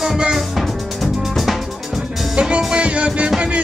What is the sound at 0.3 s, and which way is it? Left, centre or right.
Music, centre.